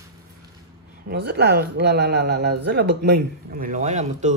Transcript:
Nó rất là bực mình, em phải nói là một từ.